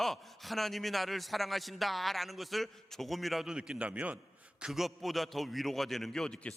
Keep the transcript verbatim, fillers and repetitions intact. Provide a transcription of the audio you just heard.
하나님이 나를 사랑하신다라는 것을 조금이라도 느낀다면 그것보다 더 위로가 되는 게 어디 있겠습니까?